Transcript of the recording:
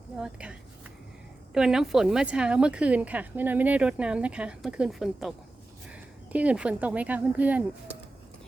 ยอดค่ะ โดนน้ำฝนเมื่อเช้าเมื่อคืนค่ะแม่น้อยไม่ได้รดน้ำนะคะ เมื่อคืนฝนตก ที่อื่นฝนตกไหมคะเพื่อนๆ